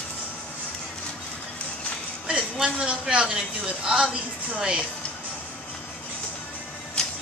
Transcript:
What is one little girl going to do with all these toys?